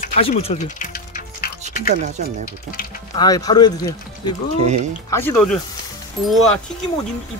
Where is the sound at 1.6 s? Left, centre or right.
Right.